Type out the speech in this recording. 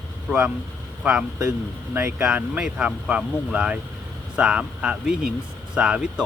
ความตึงในการไม่ทำความมุ่งร้าย 3. อวิหิงสาวิตก